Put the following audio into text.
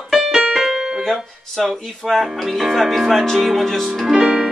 There we go. So E flat, I mean E flat, B flat, G, and we'll just.